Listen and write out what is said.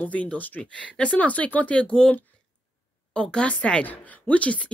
Movie industry. Dem say na so e come take go oga side, which is.